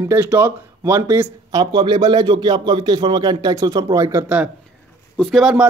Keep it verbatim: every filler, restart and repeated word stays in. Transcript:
Limited stock one piece आपको available है, जो कि आपको Avitesh pharma and tech solution provide करता है। उसके बाद।